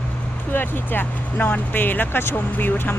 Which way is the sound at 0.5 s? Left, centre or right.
Left.